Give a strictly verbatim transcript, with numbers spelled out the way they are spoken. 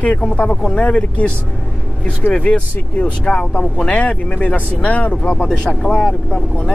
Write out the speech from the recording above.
Como estava com neve, ele quis que escrevesse que os carros estavam com neve, mesmo ele assinando, para deixar claro que estava com neve.